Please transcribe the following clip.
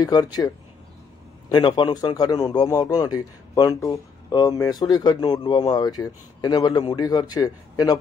ખર્ચ છે એ નફા નુકસાન ખાતે નોંધવામાં આવતો નથી, પરંતુ મહેસૂલી ખર્ચ નોંધવામાં આવે છે. એને બદલે મૂડી ખર્ચ છે એ.